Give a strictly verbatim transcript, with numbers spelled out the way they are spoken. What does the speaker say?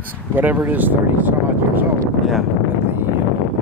Whatever it is, thirty some odd years old. Yeah. That the uh,